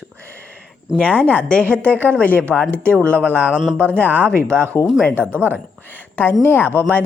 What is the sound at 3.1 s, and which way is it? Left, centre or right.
Speech, left.